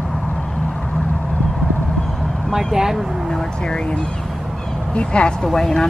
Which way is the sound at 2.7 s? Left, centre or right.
Centre.